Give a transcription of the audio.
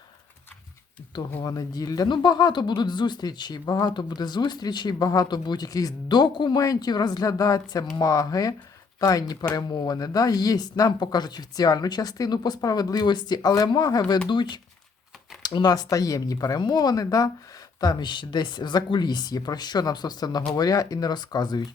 Ітогова неділя. Ну, багато будуть зустрічей, багато буде зустрічей, багато будуть якихось документів розглядатися, маги, тайні перемовини. Да? Є, нам покажуть офіціальну частину по справедливості, але маги ведуть у нас таємні перемовини, да? Там ще десь в закулісі, про що нам, собственно говоря, і не розказують.